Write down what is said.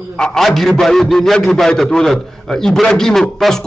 Агрба, не Агрба этот, вот этот, Ибрагимов.